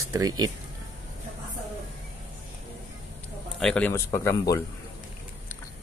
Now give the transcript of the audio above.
38. Ay kalimot sa pagrambol.